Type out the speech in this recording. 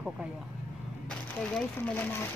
Ko kayo. Okay guys, simulan na.